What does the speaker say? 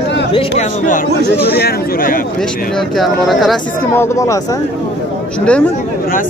5 kami bor. 4,5 so'rayapti. 5 million kami bor aka. Rossiyskiy molni bolasi, shundaymi?